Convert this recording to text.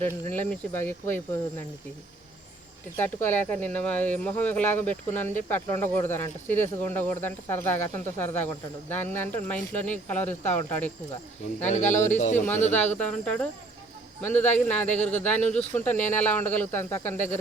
2 నెలల నుంచి బాగా ఎక్కువైపోతుందండి. ఇది తట్టుకోలేక నిన్న మొహం ఒకలాగా పెట్టుకున్నానని చెప్పి అట్లా ఉండకూడదు అని అంటే, సీరియస్గా ఉండకూడదు అంటే సరదాగా అతనితో సరదాగా ఉంటాడు. దాన్ని అంటే మా ఇంట్లోనే కలవరిస్తూ ఉంటాడు ఎక్కువగా. దాన్ని కలవరిస్తే మందు తాగుతూ ఉంటాడు. మందు తాగి నా దగ్గరకు దాన్ని చూసుకుంటా నేను ఎలా ఉండగలుగుతాను పక్కన దగ్గర.